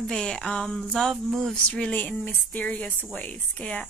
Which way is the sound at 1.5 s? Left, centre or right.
Left.